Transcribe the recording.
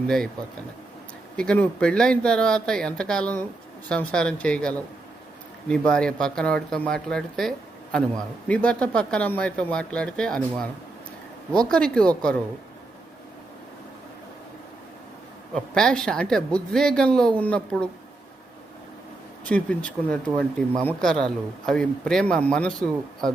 అయిపోతున్నాయి. ఇక నువ్వు పెళ్ళైన తర్వాత ఎంతకాలం సంసారం చేయగలవు? నీ భార్య పక్కన వాడితో మాట్లాడితే అనుమానం, నీ భర్త పక్కన అమ్మాయితో మాట్లాడితే అనుమానం. ఒకరికి ఒకరు ప్యాషన్ అంటే ఉద్వేగంలో ఉన్నప్పుడు చూపించుకున్నటువంటి మమకారాలు, అవి ప్రేమ మనసు.